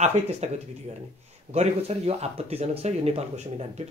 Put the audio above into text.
आफै त्यस्ता गतिविधि गर्ने गरेको छ। यो आपत्तिजनक छ। यो नेपालको संविधान।